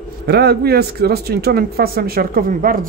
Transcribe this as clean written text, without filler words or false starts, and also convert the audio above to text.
Reaguje z rozcieńczonym kwasem siarkowym bardzo